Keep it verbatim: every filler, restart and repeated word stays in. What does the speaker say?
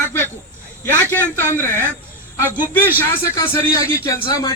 ಆಗ್ಬೇಕು. ಯಾಕೆ ಅಂತ ಅಂದ್ರೆ, ಆ ಗುಬ್ಬಿ ಶಾಸಕ ಸರಿಯಾಗಿ ಕೆಲಸ ಮಾಡಿ.